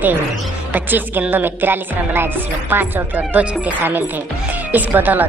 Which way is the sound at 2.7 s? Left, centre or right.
Right.